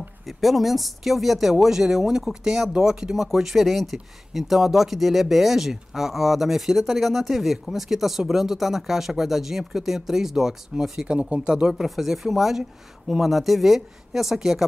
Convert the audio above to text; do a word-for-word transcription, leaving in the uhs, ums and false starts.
Pelo menos que eu vi até hoje, ele é o único que tem a dock de uma cor diferente. Então a dock dele é bege, a, a da minha filha tá ligada na T V. Como esse aqui tá sobrando, tá na caixa guardadinha, porque eu tenho três docks. Uma fica no computador para fazer a filmagem, uma na T V, e essa aqui acaba